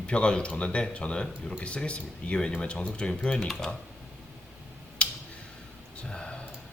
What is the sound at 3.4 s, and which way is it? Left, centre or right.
Speech, centre.